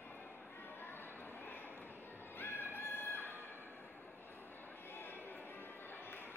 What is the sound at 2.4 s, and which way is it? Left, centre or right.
Music, left.